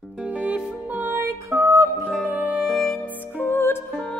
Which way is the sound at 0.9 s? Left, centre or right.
Right.